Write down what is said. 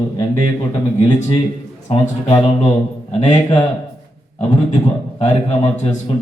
NDA కూటమి గెలిచి సంవత్సర కాలంలో అనేక అభివృద్ధి కార్యక్రమాలు చేసుకుంటూ.